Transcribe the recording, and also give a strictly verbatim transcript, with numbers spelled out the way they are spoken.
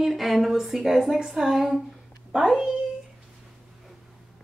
And we'll see you guys next time. Bye.